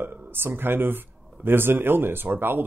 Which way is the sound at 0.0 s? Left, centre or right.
Right.